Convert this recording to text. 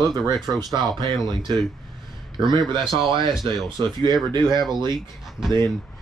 Love the retro style paneling too. Remember, that's all Azdel. So if you ever do have a leak, then